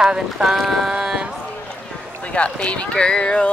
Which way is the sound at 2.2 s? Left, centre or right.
Left.